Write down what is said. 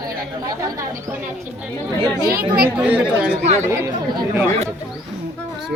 నీకు.